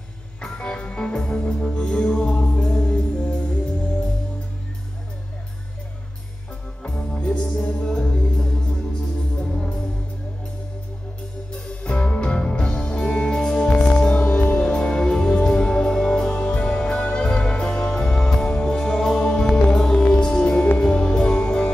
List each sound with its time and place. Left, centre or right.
0.4 s music: centre
6.9 s music: centre
9.5 s music: left
11.5 s music: centre